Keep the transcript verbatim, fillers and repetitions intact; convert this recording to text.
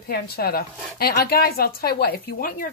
Pancetta. And uh, guys, I'll tell you what, if you want your